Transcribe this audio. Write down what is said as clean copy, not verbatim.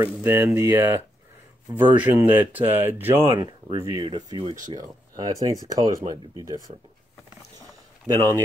Than the version that John reviewed a few weeks ago. I think the colors might be different. Then on the